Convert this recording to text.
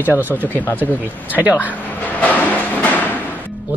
觉的时候就可以把这个给拆掉了。我。